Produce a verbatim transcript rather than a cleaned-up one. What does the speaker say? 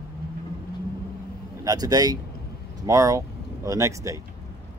Not today, tomorrow, or the next day.